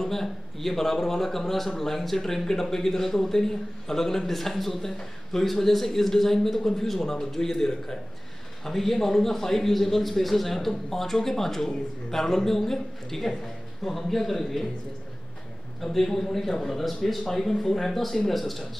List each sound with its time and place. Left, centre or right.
0.0 s a man's voice: centre
15.8 s a man's voice: centre